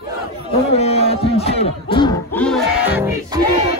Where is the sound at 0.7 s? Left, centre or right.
Centre.